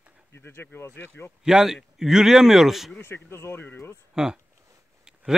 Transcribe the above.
Gidecek bir vaziyet yok. Yani yürüyemiyoruz. Yürüyüş şekilde zor yürüyoruz. Ha.